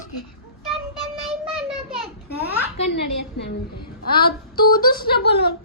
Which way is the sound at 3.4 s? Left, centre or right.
Left.